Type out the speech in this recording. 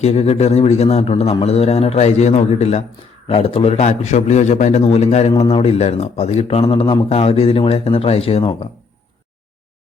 ഒക്കെ ഇട്ടെറിഞ്ഞ് പിടിക്കുന്ന കണ്ടിട്ടുണ്ട്. നമ്മളിതുവരെ അങ്ങനെ ട്രൈ ചെയ്ത് നോക്കിയിട്ടില്ല. ഇവിടെ അടുത്തുള്ളൊരു ടാക്കിൾ ഷോപ്പിൽ ചോദിച്ചപ്പോൾ അതിന്റെ നൂലും കാര്യങ്ങളൊന്നും അവിടെ ഇല്ലായിരുന്നു. അപ്പോൾ അത് കിട്ടുകയാണെന്നുണ്ടെങ്കിൽ നമുക്ക് ആ ഒരു രീതിയിലും കൂടെയൊക്കെ ഒന്ന് ട്രൈ ചെയ്ത് നോക്കാം.